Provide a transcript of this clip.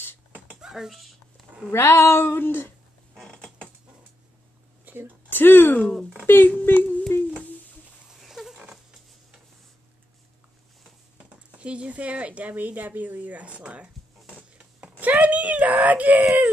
First. Round 2. 2. Bing, bing, bing. Who's your favorite WWE wrestler? Kenny Loggins!